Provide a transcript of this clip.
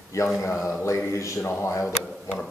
Young ladies in Ohio that want to